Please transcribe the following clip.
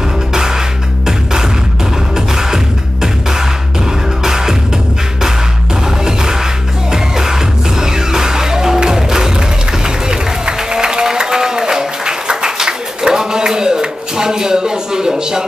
我刚发现这个穿一个露出一种香。